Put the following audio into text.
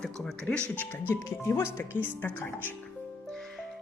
Така кришечка, дітки, і ось такий стаканчик.